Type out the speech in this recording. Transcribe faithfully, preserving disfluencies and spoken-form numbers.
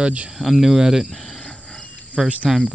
I'm new at it. First time.